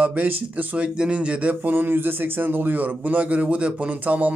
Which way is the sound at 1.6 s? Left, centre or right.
Right.